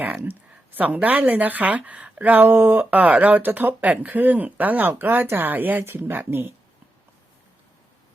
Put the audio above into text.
นสองด้านเลยนะคะ เราจะทบแบ่งครึ่งแล้วเราก็จะแยกชิ้นแบบนี้